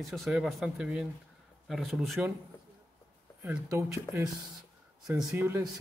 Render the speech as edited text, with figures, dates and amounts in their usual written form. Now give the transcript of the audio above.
Se ve bastante bien la resolución. El touch es sensible.